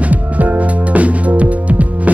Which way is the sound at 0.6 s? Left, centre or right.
Right.